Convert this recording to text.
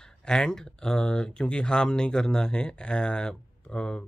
And क्योंकि harm नहीं करना है।